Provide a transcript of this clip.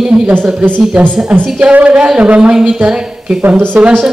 Y las sorpresitas. Así que ahora los vamos a invitar a que cuando se vayan.